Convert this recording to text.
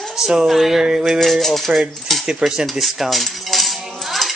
So we were offered 50% discount.